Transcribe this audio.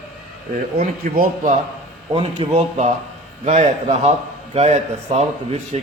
12 voltla gayet rahat, gayet de sağlıklı bir şekilde.